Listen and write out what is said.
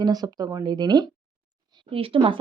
ಸೊಪ್ಪು ತೊಗೊಂಡಿದ್ದೀನಿ. ಇಷ್ಟು ಮಸಾಲೆ.